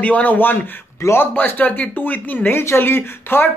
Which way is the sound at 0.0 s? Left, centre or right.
Left.